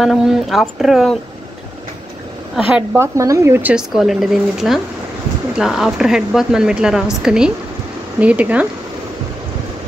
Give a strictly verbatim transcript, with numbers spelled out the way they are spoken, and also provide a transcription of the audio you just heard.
మనం after head bath మనం use చేసుకోవాలండి దీన్ని. ఇట్లా ఇట్లా after head bath మనం ఇట్లా రాసుకుని నీట్గా.